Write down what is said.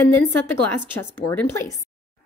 And then set the glass chessboard in place.